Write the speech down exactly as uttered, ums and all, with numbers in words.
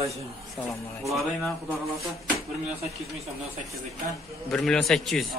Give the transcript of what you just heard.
Assalomu alaykum. Bularda yana xudo xohlasa bir million sakkiz yuz ming so'mdan sakkizlikdan. bir million sakkiz yuz.